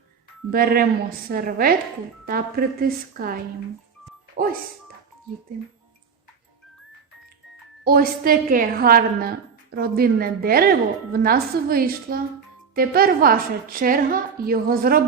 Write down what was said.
Беремо серветку та притискаємо. Ось так, діти. Ось таке гарне родинне дерево в нас вийшло. Тепер ваша черга його зробити.